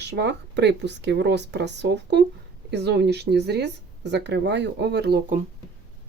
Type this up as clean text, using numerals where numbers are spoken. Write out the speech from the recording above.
Швах припуски в розпрасовку і зовнішній зріз закриваю оверлоком.